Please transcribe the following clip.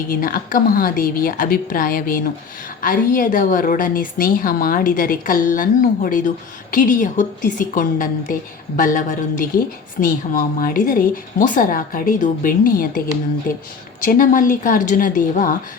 ಬಗೆಗಿನ ಅಕ್ಕಮಹಾದೇವಿಯ ಅಭಿಪ್ರಾಯವೇನು? ಅರಿಯದವರೊಡನೆ ಸ್ನೇಹ ಮಾಡಿದರೆ ಕಲ್ಲನ್ನು ಹೊಡೆದು ಕಿಡಿಯ ಹೊತ್ತಿಸಿಕೊಂಡಂತೆ, ಬಲ್ಲವರೊಂದಿಗೆ ಸ್ನೇಹವ ಮಾಡಿದರೆ ಮೊಸರ ಕಡೆದು ಬೆಣ್ಣೆಯ ತೆಗೆದಂತೆ. ಚೆನ್ನಮಲ್ಲಿಕಾರ್ಜುನ ದೇವ.